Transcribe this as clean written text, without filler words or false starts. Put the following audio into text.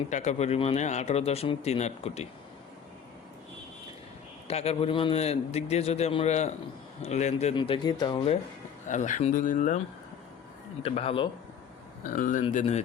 টাকার পরিমাণে 18.38 কোটি। টাকার পরিমাণের দিক দিয়ে যদি আমরা লেনদেন দেখি, তাহলে আলহামদুলিল্লাহ এটা ভালো লেনদেন হয়েছে।